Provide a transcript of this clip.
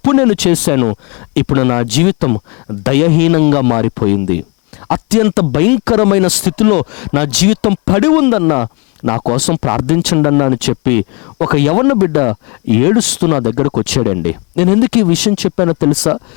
నేను చేశాను. ఇప్పుడు నా జీవితం దయహీనంగా మారిపోయింది. అత్యంత భయంకరమైన స్థితిలో నా జీవితం పడి ఉందన్నా, నా కోసం ప్రార్థించండి అన్నా అని చెప్పి ఒక యవ్వన బిడ్డ ఏడుస్తూ నా దగ్గరకు వచ్చాడండి. నేను ఎందుకు ఈ విషయం చెప్పానో తెలుసా?